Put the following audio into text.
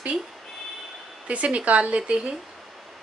तो इसे निकाल लेते हैं।